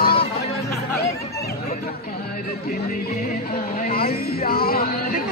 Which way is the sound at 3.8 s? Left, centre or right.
Left.